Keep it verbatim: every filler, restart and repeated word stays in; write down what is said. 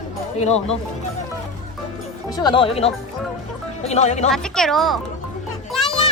여기 넣어, 넣어. 슈가 넣어, 여기 넣어. 여기 넣어, 여기 넣어. 아, 집게로.